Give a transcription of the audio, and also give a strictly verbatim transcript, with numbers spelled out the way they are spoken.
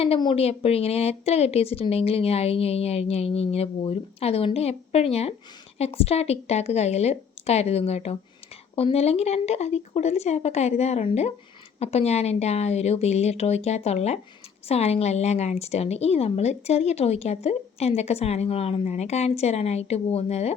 എന്റെ മുടി എപ്പോഴും ഇങ്ങനെ ഞാൻ എത്ര കെട്ടി വെച്ചിട്ടുണ്ടെങ്കിലും ഇങ്ങനെ അഴിഞ്ഞ് അഴിഞ്ഞ് അഴിഞ്ഞ് അഴിഞ്ഞ് ഇങ്ങനെ പോരും. അതുകൊണ്ട് എപ്പോഴും ഞാൻ എക്സ്ട്രാ ടിക് ടാക്ക് കയ്യിൽ കരുതും കേട്ടോ. ഒന്നല്ലെങ്കിൽ രണ്ട്, അതിൽ കൂടുതൽ ചിലപ്പോൾ കരുതാറുണ്ട്. അപ്പം ഞാൻ എന്റെ ആ ഒരു വലിയ ട്രോയ്ക്കകത്തുള്ള സാധനങ്ങളെല്ലാം കാണിച്ചിട്ടുണ്ട്. ഇനി നമ്മൾ ചെറിയ ട്രോയ്ക്കകത്ത് എന്തൊക്കെ സാധനങ്ങളാണെന്നാണ് കാണിച്ചു തരാനായിട്ട് പോകുന്നത്.